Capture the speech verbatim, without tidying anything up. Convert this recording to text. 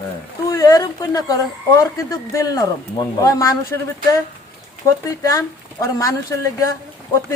তুই এরকম করে না কর, ওর কিন্তু দিল নরম, মন ভালো। ওই মানুষের ভিতরে ক্ষতি টান, ওর মানুষের লেগে অতি।